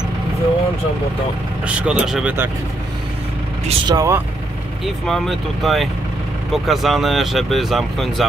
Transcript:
Wyłączam, bo to szkoda, żeby tak piszczała. I mamy tutaj pokazane, żeby zamknąć.